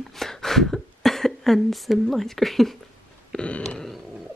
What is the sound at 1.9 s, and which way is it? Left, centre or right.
Speech, centre.